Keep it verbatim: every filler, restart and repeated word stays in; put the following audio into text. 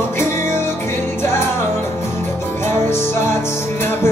Here looking down at the parasites snapping.